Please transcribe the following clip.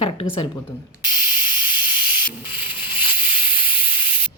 కరెక్ట్గా సరిపోతుంది.